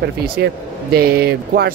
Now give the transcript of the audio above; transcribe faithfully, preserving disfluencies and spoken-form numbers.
Superficie de cuarzo.